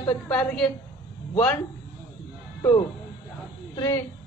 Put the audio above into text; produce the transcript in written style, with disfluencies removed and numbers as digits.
पैर देखिए 1 2 3।